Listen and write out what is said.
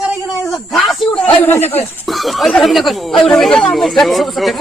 গাছই উঠে। ওই উঠাবি না কর, ওই উঠাবি না কর, ওই উঠাবি না কর।